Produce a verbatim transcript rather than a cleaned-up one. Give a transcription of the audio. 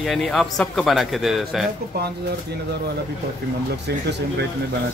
यानी आप सबका बना के दे देते हैं। आपको पाँच हज़ार तीन हज़ार वाला भी परफ्यूम हम लोग same to same rate में बना।